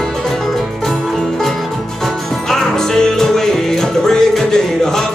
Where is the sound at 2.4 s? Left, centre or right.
Centre.